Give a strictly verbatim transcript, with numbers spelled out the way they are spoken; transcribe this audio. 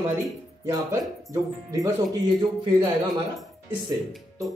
हमारी यहाँ पर जो रिवर्स होके ये जो फेज आएगा हमारा इससे। तो।